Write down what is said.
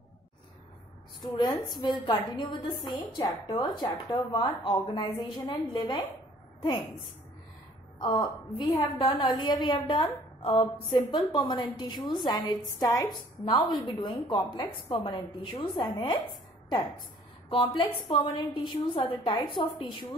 Students, will continue with the same chapter, chapter 1, Organization and Living Things. We have done earlier, we have done simple permanent tissues and its types. Now we'll be doing complex permanent tissues and its types. Complex permanent tissues are the types of tissues